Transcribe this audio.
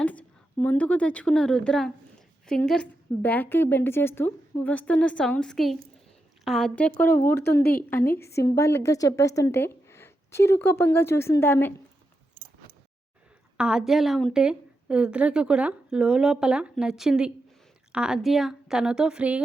ముందుకు తెచ్చుకున్న రుద్ర ఫింగర్స్ బ్యాక్కి బెండ్ చేస్తూ వస్తున్న సౌండ్స్కి ఆద్య కూడా ఊడుతుంది అని సింబాలిక్గా చెప్పేస్తుంటే చిరుకోపంగా చూసిందామె. ఆద్య అలా ఉంటే రుద్రకి కూడా లోపల నచ్చింది. ఆద్య తనతో ఫ్రీగా.